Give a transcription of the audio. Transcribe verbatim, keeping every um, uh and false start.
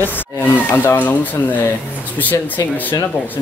Øhm, om der var nogle sådan øh, specielle ting i Sønderborg, som